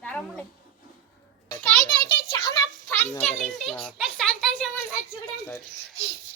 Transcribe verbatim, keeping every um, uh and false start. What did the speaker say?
Kite అయితే చాలా పనికి వెళ్ళింది. నాకు సంతోషం ఉన్నది చూడండి.